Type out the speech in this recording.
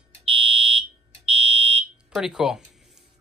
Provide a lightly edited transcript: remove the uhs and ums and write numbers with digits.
Pretty cool.